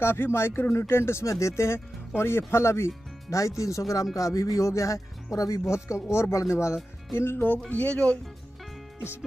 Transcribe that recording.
काफ़ी माइक्रोन्यूट्रिएंट इसमें देते हैं और ये फल अभी 250-300 ग्राम का अभी भी हो गया है और अभी बहुत और बढ़ने वाला। इन लोग ये जो इसमें।